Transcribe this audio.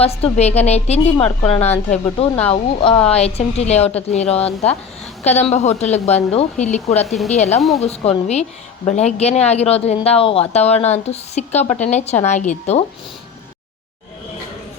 First ಬೇಗನೆ ತಿಂಡಿ ಮಾಡ್ಕೊಳ್ಳೋಣ ಅಂತ ಹೇಳ್ಬಿಟ್ಟು ನಾವು HMT ಲೇಔಟಲ್ಲಿರೋವಂಥ ಕದಂಬ ಹೋಟೆಲಿಗೆ ಬಂದು ಇಲ್ಲಿ ಕೂಡ ತಿಂಡಿ ಎಲ್ಲ ಮುಗಿಸ್ಕೊಂಡ್ವಿ. ಬೆಳಗ್ಗೆನೇ ಆಗಿರೋದ್ರಿಂದ ವಾತಾವರಣ ಅಂತೂ ಸಿಕ್ಕಾಪಟ್ಟೆನೇ ಚೆನ್ನಾಗಿತ್ತು.